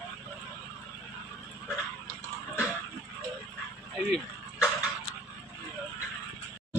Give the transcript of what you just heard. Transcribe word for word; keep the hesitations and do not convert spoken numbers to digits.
Ini.